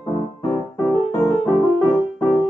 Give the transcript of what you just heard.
(no speech)